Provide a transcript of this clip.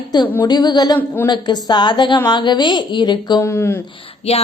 அனைத்து முடிவுகளும் உனக்கு சாதகமாகவே இருக்கும்.